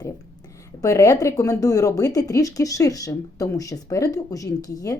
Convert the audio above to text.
Перед рекомендую робити трішки ширшим, тому що спереду у жінки є